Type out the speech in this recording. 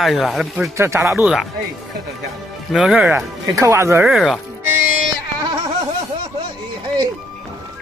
去了？不是这扎拉肚子？哎，没有事儿啊，你嗑瓜子儿是吧？哎。